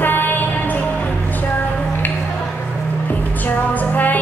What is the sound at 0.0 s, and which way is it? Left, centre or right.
Music, left.